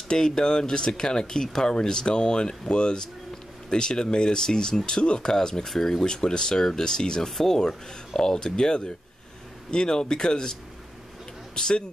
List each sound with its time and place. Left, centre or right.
0.1 s speech: centre
11.5 s speech: centre